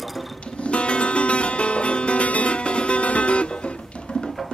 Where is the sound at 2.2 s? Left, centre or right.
Left.